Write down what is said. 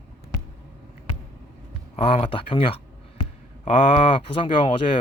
아, 맞다. 병력. 아, 부상병 어제.